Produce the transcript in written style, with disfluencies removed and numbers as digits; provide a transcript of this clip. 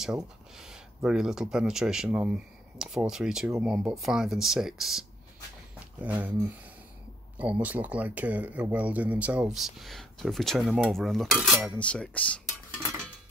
Help. Very little penetration on 4, 3, 2 and 1, but 5 and 6 almost look like a weld in themselves. So if we turn them over and look at 5 and 6.